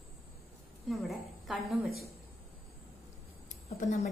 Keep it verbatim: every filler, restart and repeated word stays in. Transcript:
നമ്മുടെ കണ്ണും വെച്ചു. അപ്പം നമ്മുടെ